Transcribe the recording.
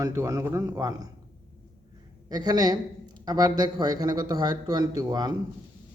21 গুণন 1। এখানে আবার দেখো, এখানে কত হয়? 21।